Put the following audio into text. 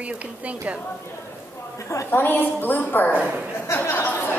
You can think of. Funniest blooper.